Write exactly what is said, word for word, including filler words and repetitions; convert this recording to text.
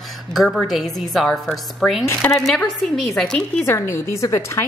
Gerber daisies are for spring. And I've never seen these. I think these are new. These are the tiny